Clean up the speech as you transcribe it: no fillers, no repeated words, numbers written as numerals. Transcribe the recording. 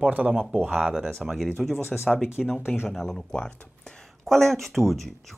Porta dá uma porrada dessa magnitude e você sabe que não tem janela no quarto. Qual é a atitude de